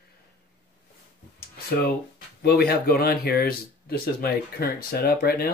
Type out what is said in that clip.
So what we have going on here is this is my current setup right now.